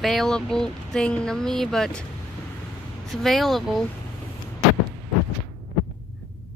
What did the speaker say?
Available thing to me, but it's available.